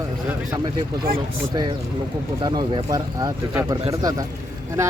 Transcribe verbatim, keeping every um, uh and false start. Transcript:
સમયથી પોતે પોતે લોકો પોતાનો વેપાર આ જગ્યા પર કરતા હતા અને.